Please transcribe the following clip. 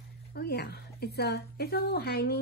Oh yeah, it's a little hanging.